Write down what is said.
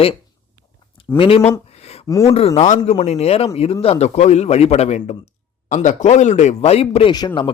Minimum 3-4 மணி நேரம் இருந்து அந்த கோவிலில் வழிபட வேண்டும். அந்த கோவிலுடைய வைப்ரேஷன் நமக்கு.